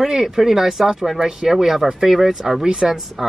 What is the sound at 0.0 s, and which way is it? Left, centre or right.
Speech, centre.